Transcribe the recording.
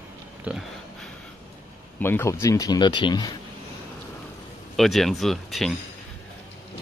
对，门口禁停的停，二简字停。